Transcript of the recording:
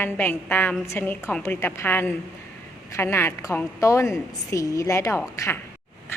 แบ่งตามชนิดของผลิตภัณฑ์ ขนาดของต้น สีและดอกค่ะ